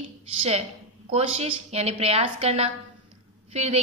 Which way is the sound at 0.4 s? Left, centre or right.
Centre.